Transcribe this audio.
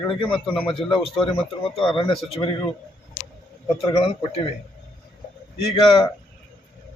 ಮತ್ತು ನಮ್ಮ ಜಿಲ್ಲಾ ಉಸ್ತುವಾರಿ ಮಂತ್ರಿ ಮತ್ತು ಅರಣ್ಯ ಸಚಿವರಿಗೂ ಪತ್ರಗಳನ್ನು ಕೊಟ್ಟಿವೆ. ಈಗ.